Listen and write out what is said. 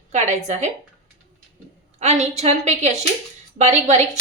काढायचं आहे आणि छानपैकी अशी बारीक बारीक.